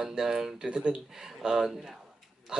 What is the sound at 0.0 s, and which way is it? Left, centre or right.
Speech, centre.